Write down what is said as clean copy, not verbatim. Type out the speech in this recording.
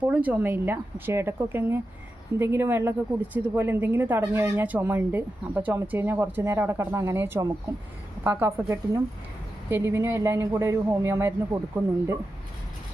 എപ്പോഴും ചുമയില്ല, പക്ഷേ ഇടയ്ക്കൊക്കെ അങ്ങ് എന്തെങ്കിലും വെള്ളമൊക്കെ കുടിച്ച് ഇതുപോലെ എന്തെങ്കിലും തടഞ്ഞു കഴിഞ്ഞാൽ ചുമ ഉണ്ട്. അപ്പോൾ ചുമച്ച് കഴിഞ്ഞാൽ കുറച്ച് നേരം അവിടെ കിടന്ന് അങ്ങനെ ചുമക്കും. അപ്പോൾ ആ കഫക്കെട്ടിനും എലിവിനും എല്ലാത്തിനും കൂടെ ഒരു ഹോമിയോ മരുന്ന് കൊടുക്കുന്നുണ്ട്.